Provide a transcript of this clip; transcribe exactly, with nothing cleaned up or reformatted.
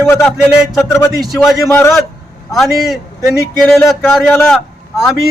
दैवत असलेले छत्रपती शिवाजी महाराज आणि त्यांनी केलेल्या कार्याला आम्ही.